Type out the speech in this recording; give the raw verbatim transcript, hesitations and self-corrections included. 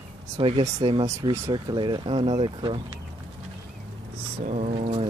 So I guess they must recirculate it. Oh, another crow. So.